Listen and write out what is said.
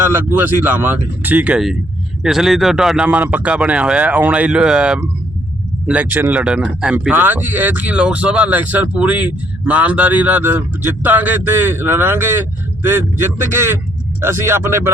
لگو، اسیں لاواں گے۔ ٹھیک ہے جی، اس لئی تاں تہاڈا من پکا بنیا ہویا ہے آؤن والی الیکشن لڑن ایم پی۔ ہاں جی، ایتکی لوک سبھا الیکشن پوری ایمانداری نال جتاں گے تے لڑاں گے تے جت کے اسیں اپنے۔